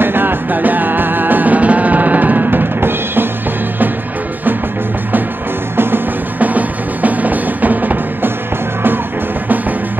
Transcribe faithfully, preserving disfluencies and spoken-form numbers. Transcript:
Nastavlja.